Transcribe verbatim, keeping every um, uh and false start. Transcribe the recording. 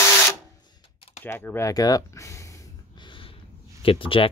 Jack her back up. Get the jack.